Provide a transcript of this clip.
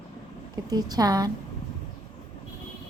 किती छान.